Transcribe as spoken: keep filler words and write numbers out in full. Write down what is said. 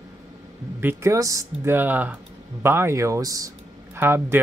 Because the BIOS have their